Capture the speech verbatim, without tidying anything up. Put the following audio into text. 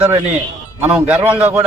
అని మనం గర్వంగా కూడా.